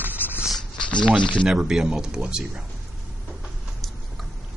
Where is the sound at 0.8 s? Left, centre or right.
Centre.